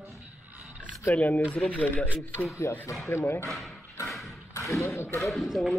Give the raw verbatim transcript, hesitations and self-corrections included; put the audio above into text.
Стеля не зроблена і все в п'ятнах. Тримай. Тримай, акуратно, це воно.